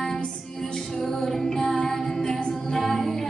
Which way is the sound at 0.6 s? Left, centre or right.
Left.